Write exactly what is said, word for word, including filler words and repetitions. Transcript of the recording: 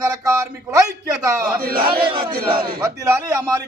కార్మికుల ఐక్యత వర్ధిల్లాలి, హమాలి.